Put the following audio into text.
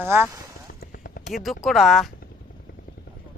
কি দুঃখটা।